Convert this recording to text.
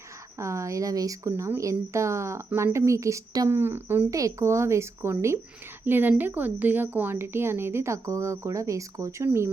ఇలా వేసుకున్నాం. ఎంత అంటే మీకు ఇష్టం ఉంటే ఎక్కువ వేసుకోండి, లేదంటే కొద్దిగా క్వాంటిటీ అనేది తక్కువగా కూడా వేసుకోవచ్చు. మీ.